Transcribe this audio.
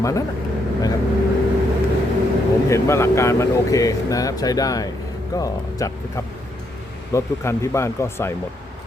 มาณนั้นนะครับ ผมเห็นว่าหลักการมันโอเคนะครับใช้ได้ก็จัดครับ รถทุกคันที่บ้านก็ใส่หมด